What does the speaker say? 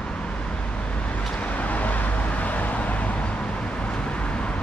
(no speech)